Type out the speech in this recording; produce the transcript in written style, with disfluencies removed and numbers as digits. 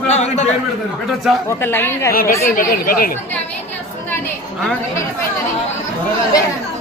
పేరు పెడతారు, పెట్టచ్చా? ఒక లైన్. పెట్టండి, పెట్టండి, పెట్టండి. ఆ?